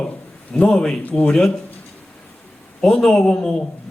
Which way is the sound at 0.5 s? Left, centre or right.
Left.